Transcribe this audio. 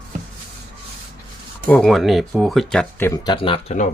โอ้ งวดนี้ปู่คือจัดเต็มจัดหนักซะเนาะ